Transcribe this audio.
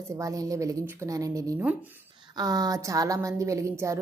శివాలయంలో వెలిగించుకున్నానండి నేను. చాలామంది వెలిగించారు.